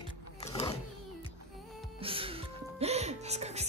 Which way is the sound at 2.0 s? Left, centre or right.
Centre.